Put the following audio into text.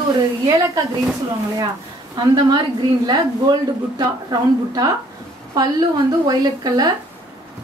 ஒரு ஏலக்காய் கிரீன் சொல்லுவாங்க இல்லையா, அந்த மாதிரி கிரீனில் கோல்டு புட்டா, ரவுண்ட் புட்டா, பல்லு வந்து ஒய்லட் கலர்.